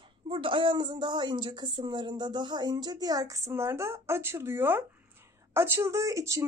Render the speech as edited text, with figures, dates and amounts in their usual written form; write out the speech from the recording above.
Burada ayağınızın daha ince kısımlarında daha ince, diğer kısımlarda açılıyor. Açıldığı için